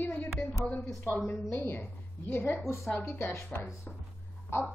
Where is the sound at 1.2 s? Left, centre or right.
Left.